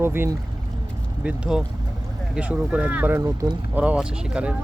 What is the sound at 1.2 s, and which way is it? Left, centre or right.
Speech, centre.